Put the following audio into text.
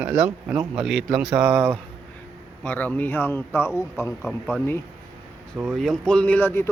Lang, ano, maliit lang sa maramihang tao, pang company. So, yung pool nila dito.